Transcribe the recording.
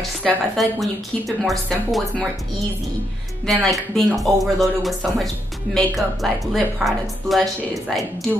Stuff. I feel like when you keep it more simple, it's more easy than like being overloaded with so much makeup, like lip products, blushes, like dew.